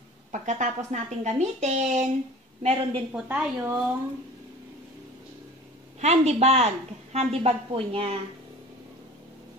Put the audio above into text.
Pagkatapos natin gamitin, meron din po tayong handy bag. Handy bag po niya.